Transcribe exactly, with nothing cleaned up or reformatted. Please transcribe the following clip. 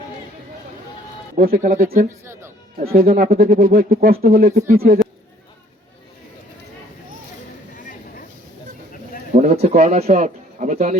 বসে খেলা দেখছেন, সেই জন্য আপনাদেরকে বলবো একটু কষ্ট হলে একটু পিছিয়ে যান। মনে হচ্ছে কর্নার শট, আমরা জানি।